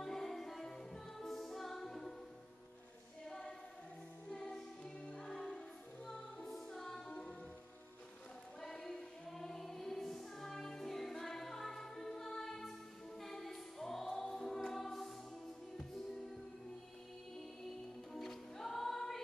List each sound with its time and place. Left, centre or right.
0.0 s music: centre
3.3 s choir: centre
4.3 s music: centre
7.1 s music: left
8.5 s music: centre
13.2 s choir: centre
18.1 s music: centre